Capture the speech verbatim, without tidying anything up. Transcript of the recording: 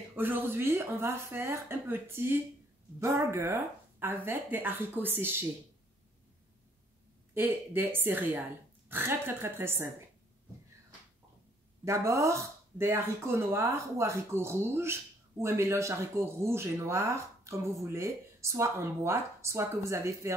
Aujourd'hui, on va faire un petit burger avec des haricots séchés et des céréales. Très, très, très, très simple. D'abord, des haricots noirs ou haricots rouges, ou un mélange haricots rouges et noirs, comme vous voulez, soit en boîte, soit que vous avez fait.